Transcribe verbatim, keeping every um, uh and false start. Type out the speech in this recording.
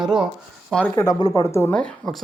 వారికే డబ్బులు పడుతూ ఉన్నాయి. ఒకసారి.